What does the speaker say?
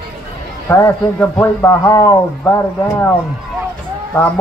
Pass incomplete by Halls, batted down by